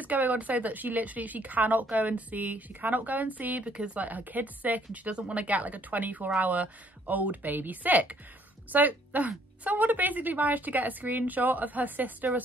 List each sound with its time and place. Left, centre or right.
0.0 s a woman's voice: right